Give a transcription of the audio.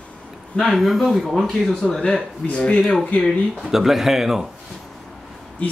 Now I remember we got one case also like that. We spay then okay already. The black hair, no?